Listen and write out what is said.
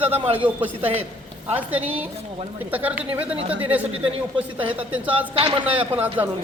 दादा माळगे उपस्थित आहेत. आज त्यांनी एक तक्रारीचे निवेदन इथं देण्यासाठी त्यांनी उपस्थित आहेत. त्यांचं आज काय म्हणणं आहे, आपण आज जाणून.